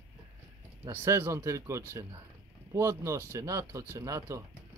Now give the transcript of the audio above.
Na sezon tylko, czy na płodność, czy na to, czy na to.